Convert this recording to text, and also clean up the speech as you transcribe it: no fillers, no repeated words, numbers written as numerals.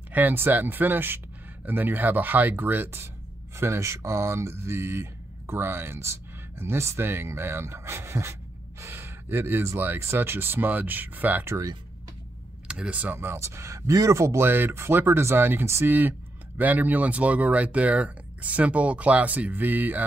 Hand satin finished, and then you have a high grit finish on the grinds. And this thing, man, it is like such a smudge factory. It is something else. Beautiful blade, flipper design. You can see Vandermeulen's logo right there. Simple, classy V.